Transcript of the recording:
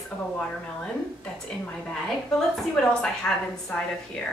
Of a watermelon that's in my bag, but let's see what else I have inside of here.